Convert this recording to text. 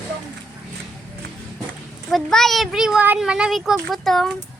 Goodbye, everyone. Manami ko butong.